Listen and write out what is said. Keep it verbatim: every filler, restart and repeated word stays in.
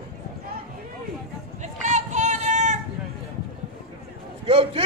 Let's go, Connor! Let's go,